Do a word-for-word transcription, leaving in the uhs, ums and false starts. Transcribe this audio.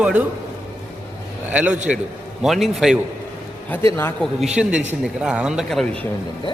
వాడు అలౌ చేయడు. Morning five. అయితే నాకు ఒక విషయం తెలిసింది ఇక్కడ, ఆనందకర విషయం ఏంటంటే.